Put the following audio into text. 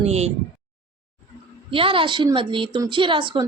येईल. या राशींमधली तुमची रास कोणती?